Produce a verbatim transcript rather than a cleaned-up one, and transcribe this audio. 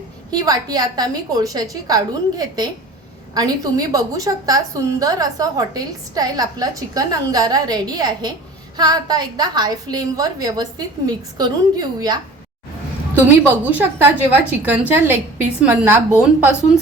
ही वाटी आता मी कोळशाची काढून घेते आणि तुम्ही बघू शकता, सुंदर असं हॉटेल स्टाईल आपला चिकन अंगारा रेडी आहे. हा आता एकदा हाय फ्लेमवर व्यवस्थित मिक्स करून घेऊया. तुम्ही बघू शकता, जेव्हा चिकनच्या लेग पीसमधना बोनपासून.